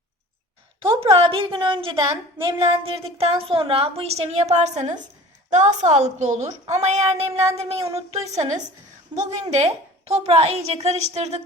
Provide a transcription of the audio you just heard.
Toprağı bir gün önceden nemlendirdikten sonra bu işlemi yaparsanız daha sağlıklı olur. Ama eğer nemlendirmeyi unuttuysanız bugün de toprağı iyice karıştırdıktan